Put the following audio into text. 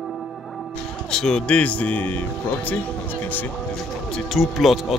So this is the property, as you can see, this is the property, two plots.